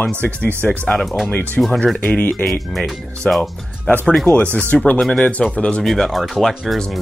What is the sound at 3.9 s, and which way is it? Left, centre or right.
Speech, left.